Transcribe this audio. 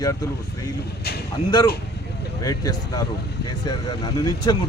విద్యార్థులు, స్త్రీలు అందరూ వెయిట్ చేస్తున్నారు. కేసీఆర్ గారిని అనునిత్యం.